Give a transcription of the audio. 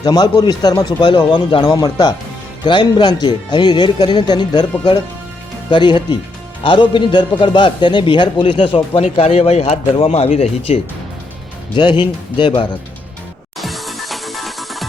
જમાલપુર વિસ્તારમાં છુપાયેલો હોવાનું જાણવા મળતા ક્રાઇમ બ્રાન્ચે અહીં રેડ કરીને તેની ધરપકડ કરી હતી. આરોપીની ધરપકડ બાદ તેને બિહાર પોલીસને સોંપવાની કાર્યવાહી હાથ ધરવામાં આવી રહી છે. જય હિન્દ, જય ભારત.